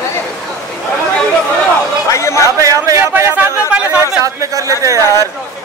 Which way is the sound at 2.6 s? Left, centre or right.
Right.